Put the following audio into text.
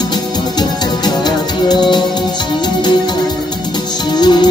我踮在他乡，一日来。